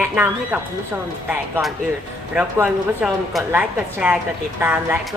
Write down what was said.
นะนำให้กับคุณผู้ชม แต่ก่อนอื่นรบกวนคุณผู้ชมกดไลค์กดแชร์กดติดตามและก